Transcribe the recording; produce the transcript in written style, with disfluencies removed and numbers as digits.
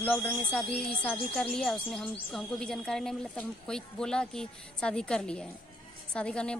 Lockdown में शादी कर लिया, उसमें हमको भी जानकारी नहीं मिला। तब कोई बोला कि शादी कर लिया है। शादी करने।